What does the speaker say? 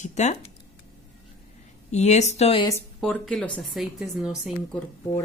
Y esto es porque los aceites no se incorporan.